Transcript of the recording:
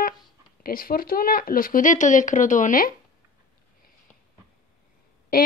Che sfortuna. Lo scudetto del Crotone. E